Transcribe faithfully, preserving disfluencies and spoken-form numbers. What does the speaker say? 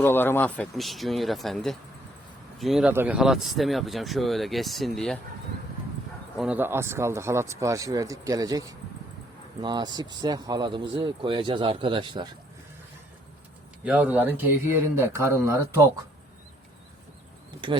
Buraları mahvetmiş Junior Efendi. Junior'a da bir halat sistemi yapacağım şöyle geçsin diye. Ona da az kaldı, halat siparişi verdik, gelecek. Nasipse halatımızı koyacağız arkadaşlar. Yavruların keyfi yerinde, karınları tok. Kümes.